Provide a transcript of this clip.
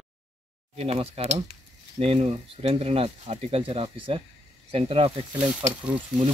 నమస్కారం. నేను Surendranath, horticulture officer, centre of excellence for fruits Mulugu.